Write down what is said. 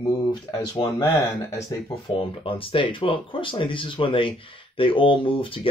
Moved as one man as they performed on stage. Well, Chorusline, this is when they all moved together.